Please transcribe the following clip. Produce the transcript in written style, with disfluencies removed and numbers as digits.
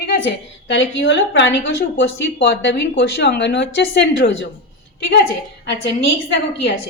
ঠিক আছে, তাহলে কি হলো? প্রাণীকোষে উপস্থিত পর্দাবিহীন কোষীয় অঙ্গাণু হচ্ছে সেন্ট্রোজোম। ঠিক আছে, আচ্ছা নেক্সট দেখো কি আছে।